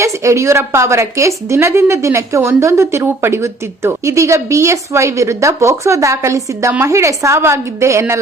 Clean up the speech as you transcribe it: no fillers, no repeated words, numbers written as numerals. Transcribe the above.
ಯಡಿಯೂರಪ್ಪ ಅವರ ಕೇಸ್ ದಿನದಿಂದ ದಿನಕ್ಕೆ ಒಂದೊಂದು ತಿರುವು ಪಡೆಯುತ್ತಿತ್ತು. ಇದೀಗ ಬಿಎಸ್ವೈ ವಿರುದ್ಧ ಪೋಕ್ಸೋ ದಾಖಲಿಸಿದ್ದ ಮಹಿಳೆ ಸಾವಾಗಿದ್ದೆ.